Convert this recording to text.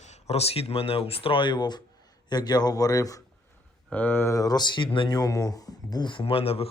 Розхід мене устраював, як я говорив. Розхід на ньому був у мене.